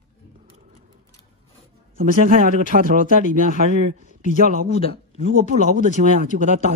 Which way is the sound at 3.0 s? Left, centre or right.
Left.